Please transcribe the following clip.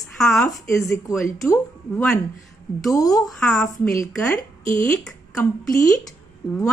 Half is equal to 1. दो half मिलकर एक कंप्लीट 1।